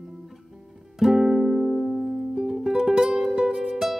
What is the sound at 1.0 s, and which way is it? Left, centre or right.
Music, centre.